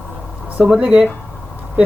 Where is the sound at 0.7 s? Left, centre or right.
Right.